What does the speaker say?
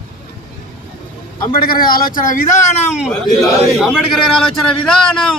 అంబేద్కర్ గారి ఆలోచన విధానం, అంబేద్కర్ గారి ఆలోచన విధానం.